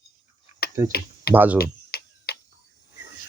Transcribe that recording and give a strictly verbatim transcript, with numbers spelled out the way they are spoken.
भाजून.